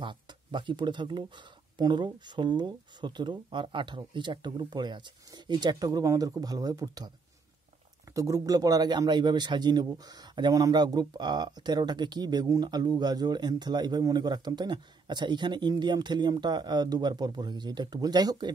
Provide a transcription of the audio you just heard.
বাদ, বাকি পড়ে থাকলো 15, 16, 17 আর 18, এই চারটা গ্রুপ পড়ে আছে। এই চারটা গ্রুপ আমাদের খুব ভালোভাবে পড়তে হবে। তো গ্রুপগুলো পড়ার আগে আমরা এইভাবে সাজিয়ে নেব। যেমন আমরা গ্রুপ 13টাকে কি বেগুন, আলু, গাজর, এনথেলা এইভাবে মনে করে রাখতাম, তাই না? আচ্ছা, এখানে ইন্ডিয়াম থেলিয়ামটা দুবার পর পর হয়ে গেছে, এটা একটু ভুল, যাই হোক।